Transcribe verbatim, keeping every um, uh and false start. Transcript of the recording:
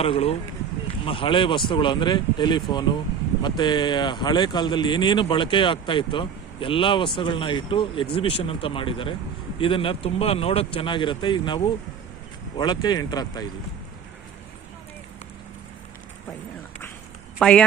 ಗಳು ಮ- ಹಳೆ ವಸ್ತುಗಳು ಅಂದರೆ ಟೆಲಿಫೋನು ಮತ್ತು ಹಳೆ ಕಾಲದಲ್ಲಿ ಏನೇನು ಬಳಕೆ ಆಗ್ತಾ ಇತ್ತೋ ಎಲ್ಲ ವಸ್ತುಗಳನ್ನ ಇಟ್ಟು ಎಕ್ಸಿಬಿಷನ್ ಅಂತ ಮಾಡಿದ್ದಾರೆ. ಇದನ್ನು ತುಂಬ ನೋಡೋಕೆ ಚೆನ್ನಾಗಿರುತ್ತೆ. ಈಗ ನಾವು ಒಳಕ್ಕೆ ಎಂಟರ್ ಆಗ್ತಾ ಇದೀವಿ. ಪಯಣ. ಪಯಣ.